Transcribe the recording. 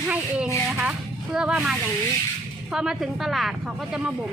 ให้เองเลยนะคะ เพื่อว่ามาอย่างนี้ พอมาถึงตลาดเขาก็จะมาบ่ม